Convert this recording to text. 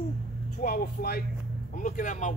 2-hour flight. I'm looking at my